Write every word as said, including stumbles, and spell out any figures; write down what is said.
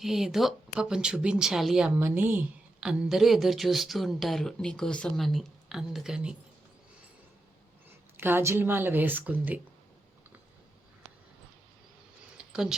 ఏదో పాపం చూపించాలి అమ్మని, అందరూ ఎదురు చూస్తూ ఉంటారు నీకోసమని, అందుకని గాజుల మాల వేసుకుంది. కొంచెం.